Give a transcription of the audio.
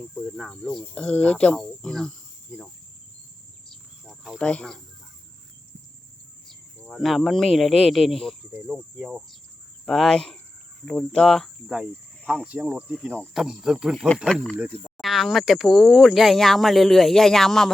เปิดน้ำลง เออ จะ จากเขาพี่น้อง พี่น้อง จากเขา ไป จากน้ำ เพราะว่า น้ำมันมีแล้วเด้ เด้นี่ รถสิได้ลงเกี่ยว ไป ลุ้นต่อ ได้ฟังเสียงรถที่พี่น้อง ตึ้มตึ้มตึ้มตึ้มตึ้มเลยที่ ย่างมาแต่พู้น ยายย่างมาเรื่อยๆ ยายย่างมา